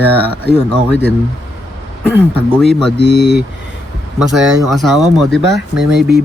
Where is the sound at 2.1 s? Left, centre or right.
Centre.